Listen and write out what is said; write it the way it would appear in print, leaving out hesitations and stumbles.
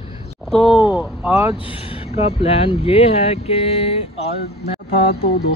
तो आज का प्लान ये है कि आज मैं था तो।